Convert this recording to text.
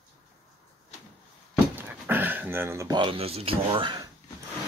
And then on the bottom there's a drawer.